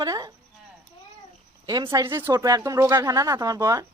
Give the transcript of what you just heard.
M সাইজে ছোট, একদম রোগা ঘানা না তোমার বর?